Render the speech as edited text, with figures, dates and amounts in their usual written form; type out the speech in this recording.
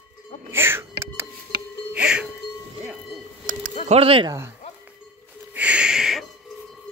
Cordera.